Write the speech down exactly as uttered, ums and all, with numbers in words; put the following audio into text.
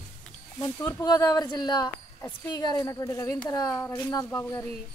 మన తూర్పుగోదావరి జిల్లా ఎస్పీ గారు అయినటువంటి రవీంద్ర రవీంద్రనాథ్ బాబు గారి.